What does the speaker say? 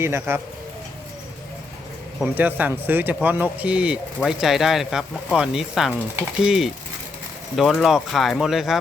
นะครับ ผมจะสั่งซื้อเฉพาะนกที่ไว้ใจได้นะครับ เมื่อก่อนนี้สั่งทุกที่ โดนหลอกขายหมดเลยครับ